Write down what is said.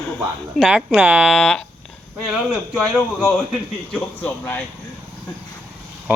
กว่าบาทละ หนักหนา ไม่แล้วเริ่มจอยลงกว่าเก่านี่จกสมไร ขอ